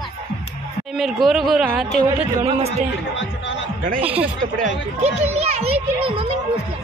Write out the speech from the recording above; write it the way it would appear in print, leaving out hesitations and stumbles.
मेरे गोरो गोरो हाथ है, वो भी घणी मस्त है। घणे ही मस्त पड़े।